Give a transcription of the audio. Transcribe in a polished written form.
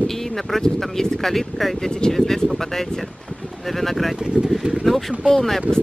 И напротив там есть калитка, идете через лес, попадаете на виноградник. Ну, в общем, полная